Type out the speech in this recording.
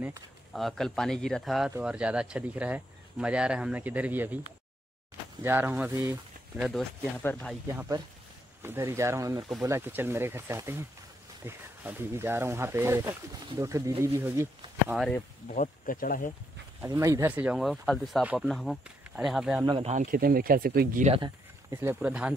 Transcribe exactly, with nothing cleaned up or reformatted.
आ, कल पानी गिरा था तो और ज़्यादा अच्छा दिख रहा है, मज़ा आ रहा है। हम लोग इधर भी अभी जा रहा हूँ, अभी मेरा दोस्त के यहाँ पर, भाई के यहाँ पर, उधर ही जा रहा हूँ। मेरे को बोला कि चल मेरे घर से आते हैं, ठीक अभी भी जा रहा हूँ। वहाँ पे दो ठो दीदी भी होगी और ये बहुत कचड़ा है। अभी मैं इधर से जाऊँगा, फालतू साफ अपना हो। अरे यहाँ पे हम लोग धान खेत में मेरे ख्याल से कोई गिरा था, इसलिए पूरा धान।